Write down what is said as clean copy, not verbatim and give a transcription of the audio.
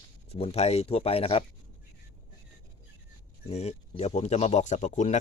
สมุนไพรทั่วไปนะครับ นี้เดี๋ยวผมจะมาบอกสรรพคุณนะ